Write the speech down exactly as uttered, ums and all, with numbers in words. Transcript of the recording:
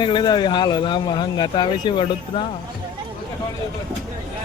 નીકળી આવી. હાલ આમાં હંગાત આવે છે વડોદરા.